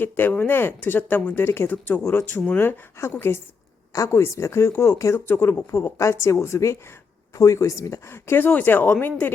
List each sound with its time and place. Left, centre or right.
0.0 s speech: left
3.9 s speech: left
5.3 s speech: left